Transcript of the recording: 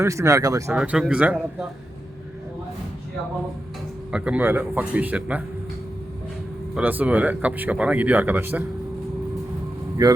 Demiştim ya arkadaşlar. Böyle çok güzel. Şey yapalım. Bakın böyle ufak bir işletme. Burası böyle kapış kapana gidiyor arkadaşlar.